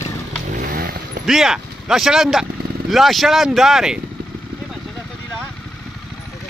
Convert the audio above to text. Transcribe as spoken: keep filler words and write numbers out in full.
Via! Lasciala andare! Lasciala andare! Eh, ma sono andato di là.